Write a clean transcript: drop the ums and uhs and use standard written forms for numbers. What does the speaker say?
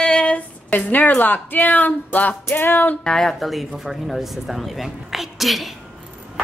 Prisoner locked down, locked down. I have to leave before he notices I'm leaving. I did it.